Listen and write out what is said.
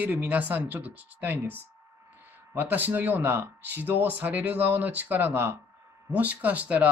いる皆さんにちょっと聞きたいんです。私のような指導される側の力が、もしかしたら